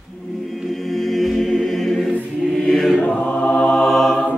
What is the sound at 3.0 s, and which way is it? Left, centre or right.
Chant, left.